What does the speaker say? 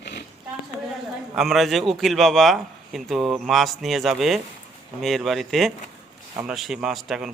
আমরা যে উকিল বাবা কিন্তু মাছ নিয়ে যাবে মেয়ের বাড়িতে, আমরা সেই মাছটা এখন।